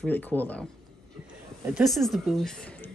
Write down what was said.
Really cool though. But this is the booth.